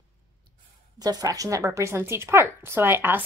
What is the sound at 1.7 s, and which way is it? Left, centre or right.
Speech, right.